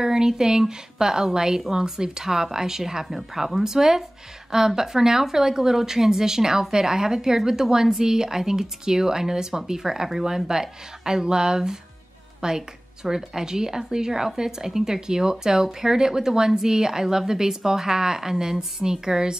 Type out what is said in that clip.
Or anything, but a light long sleeve top I should have no problems with. But for now, for like a little transition outfit, I have it paired with the onesie. I think it's cute. I know this won't be for everyone, but I love like sort of edgy athleisure outfits. I think they're cute. So paired it with the onesie. I love the baseball hat and then sneakers.